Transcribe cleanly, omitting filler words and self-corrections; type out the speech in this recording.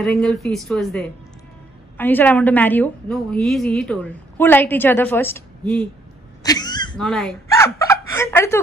Narangal feast was there. And you said, "I want to marry you." No, he told. Who liked each other first? He. Not I. अरे तू.